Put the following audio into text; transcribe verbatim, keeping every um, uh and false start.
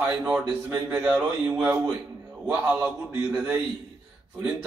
Inoo dhismay magaalooyin waaweyn, waxaa lagu dhiiraday fulinta.